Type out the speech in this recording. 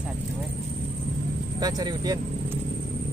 Kita cari Udin.